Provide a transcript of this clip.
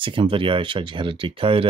Second video showed you how to decode